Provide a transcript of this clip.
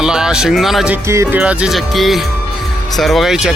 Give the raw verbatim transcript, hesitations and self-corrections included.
मला शेंगदाणा चिक्की, तिळाची चक्की, सर्व काही.